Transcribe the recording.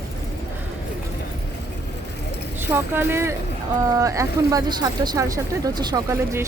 সকালের এখন বাজে 7টা, 7:30। এটা হচ্ছে সকালের দৃশ্য।